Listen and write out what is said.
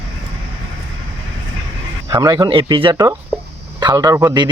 আমরা এখন এই পিৎজাটা থালটার উপর দিয়ে।